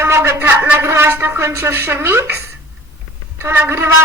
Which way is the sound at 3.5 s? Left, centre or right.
Right.